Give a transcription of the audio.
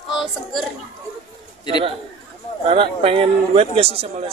Seger. Jadi Rara pengen duet gak sih sama?